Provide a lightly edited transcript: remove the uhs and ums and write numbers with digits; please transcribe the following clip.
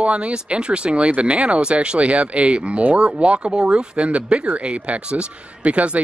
On these, interestingly, the Nanos actually have a more walkable roof than the bigger Apexes because they